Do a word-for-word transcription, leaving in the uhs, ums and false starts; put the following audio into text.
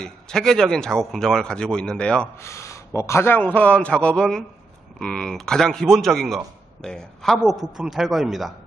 체계적인 작업 공정을 가지고 있는데요. 뭐 가장 우선 작업은 음, 가장 기본적인 거, 네, 하부 부품 탈거입니다.